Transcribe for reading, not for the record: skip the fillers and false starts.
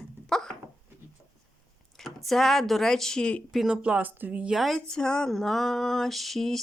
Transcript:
Пах. Це, до речі, пінопластові яйця на 6.